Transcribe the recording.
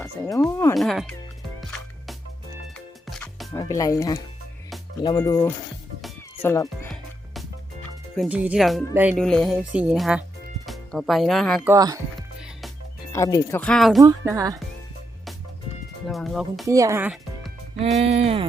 ใส่เนาะนะคะ ไม่เป็นไรนะคะ เรามาดู สำหรับ พื้นที่ที่เราได้ดูแลให้ FC นะคะ ต่อไปเนาะนะคะ ก็ อัปเดตคร่าวๆเนาะนะคะ ระหว่างรอคุณเตี้ยนะคะ